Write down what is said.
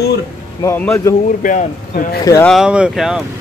मोहम्मद जहूर बयान। खयाम। खयाम।